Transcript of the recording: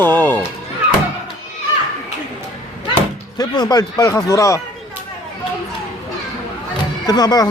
태풍은 빨리 빨리 가서 놀아. 태풍아, 빨리 가서.